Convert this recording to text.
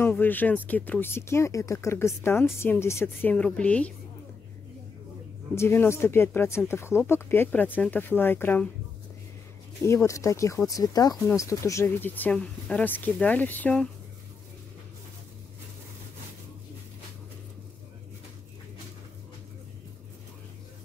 Новые женские трусики. Это Кыргызстан, 77 рублей. 95% хлопок, 5% лайкра. И вот в таких вот цветах у нас тут уже, видите, раскидали все.